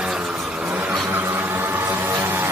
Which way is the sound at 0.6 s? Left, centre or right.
Right.